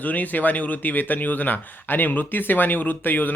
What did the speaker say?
जुनी सेवानिवृत्ती वेतन योजना आणि मृत्यू सेवानिवृत्त योजना.